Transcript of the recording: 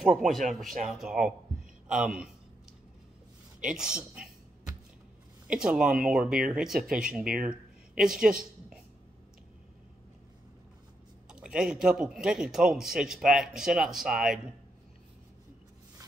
4.7% alcohol. It's a lawnmower beer. It's a fishing beer. It's just take a cold six pack, sit outside.